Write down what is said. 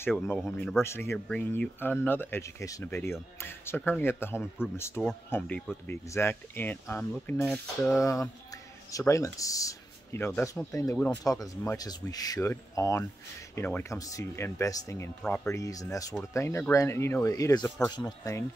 Here with Mobile Home University here, bringing you another educational video. So currently at the home improvement store, Home Depot to be exact, and I'm looking at surveillance. You know, that's one thing that we don't talk as much as we should on, you know, when it comes to investing in properties and that sort of thing. Now, granted, you know, it is a personal thing.